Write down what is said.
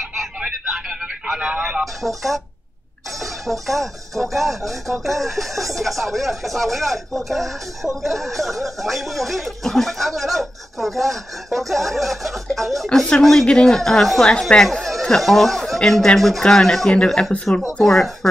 โฟกัสโฟกัสโฟกัสโฟกัสกระสาวไว้เลยกระสาวไว้เลยโฟกัสโฟกัสไม่มึงอยู่นี่ไม่ทำเลยแล้วโฟกัสโฟกัส I'm suddenly getting flashbacks to Off in bed with Gun at the end of episode 4.